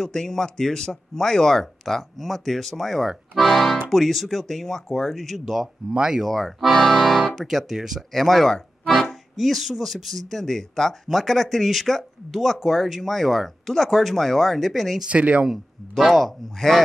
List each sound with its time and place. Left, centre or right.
0.0 s speech: centre
5.9 s speech: centre
6.2 s speech: centre
7.3 s speech: centre
8.8 s accordion: centre
9.1 s speech: centre
15.0 s speech: right
15.9 s speech: centre